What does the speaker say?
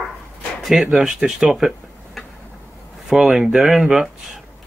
Tape this to stop it falling down, but